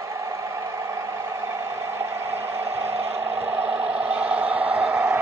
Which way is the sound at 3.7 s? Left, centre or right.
Right.